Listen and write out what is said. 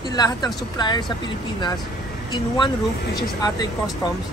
Lahat ng supplier sa Pilipinas in one roof, which is Atoy Customs.